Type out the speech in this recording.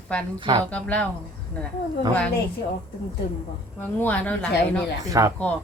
ฝันเกี่ยวกับเรานั่นล่ะ โอ้ยบ่แม่นเลขที่ออกตึมๆบ่ ว่างัวเราหลายเนาะ แถวนี้แหละ เต็มคอก